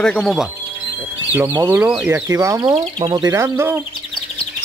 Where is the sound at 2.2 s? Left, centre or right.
Right.